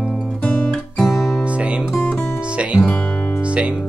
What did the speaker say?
Same, same, same.